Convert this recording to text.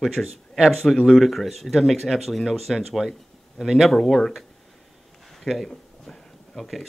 Which is absolutely ludicrous. It makes absolutely no sense why, and they never work. Okay,